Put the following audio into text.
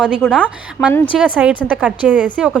అది కూడా మంచిగా సైడ్స్ అంతా కట్ చేసేసి ఒక.